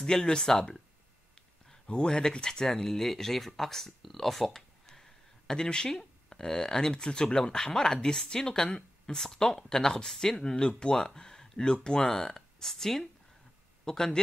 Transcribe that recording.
ديال le sable هو هذاك التحتاني اللي جاي في l'axe الأفقي. غادي نمشي، أنا مثلته بلون أحمر، عندي 60 وكنسقطو، كناخذ 60، le point 60 وكندير.